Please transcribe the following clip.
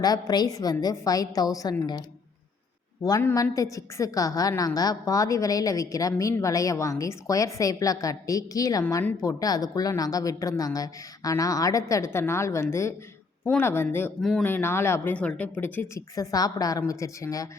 Price வந்து 5000ங்க. 1 month சிக்ஸுக்காக நாங்கள் பாதி விலையில் விற்கிற மீன் வலையை வாங்கி ஸ்கொயர் ஷேப்பில் கட்டி கீழே மண் போட்டு அதுக்குள்ளே நாங்கள் விட்டுருந்தோங்க. ஆனால் அடுத்தடுத்த நாள் வந்து பூனை வந்து 3 4 அப்படின்னு சொல்லிட்டு பிடிச்சி சிக்ஸை சாப்பிட ஆரம்பிச்சிருச்சுங்க.